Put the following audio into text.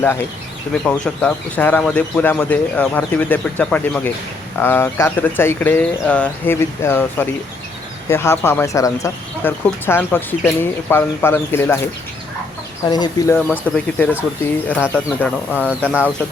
आहे. तुम्ही पाहू शकता, शहरामध्ये, पुण्यामध्ये भारती विद्यापीठच्या पाठीमागे कात्रजच्या इकडे हे हा फार्म आहे सरांचा. तर खूप छान पक्षी त्यांनी पालन पालन केलेलं आहे आणि हे पिलं मस्तपैकी टेरेसवरती राहतात मित्रांनो. त्यांना औषध.